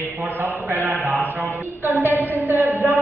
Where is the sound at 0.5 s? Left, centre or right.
Right.